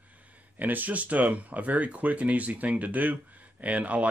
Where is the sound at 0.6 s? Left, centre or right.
Right.